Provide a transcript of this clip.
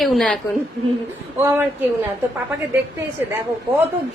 কেউ না এখন, ও আমার কেউ না। তো পাপাকে দেখতে এসে দেখো কত।